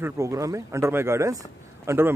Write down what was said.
Programme में, under my guidance, under my.